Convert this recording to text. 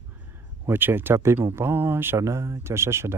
Uas tseem coj peb mus pog saud na, coj saib sawv daws.